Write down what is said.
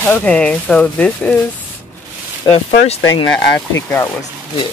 Okay, so this is the first thing that I picked out was this.